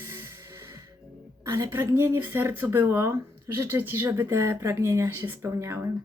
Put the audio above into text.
Ale pragnienie w sercu było. Życzę Ci, żeby te pragnienia się spełniały.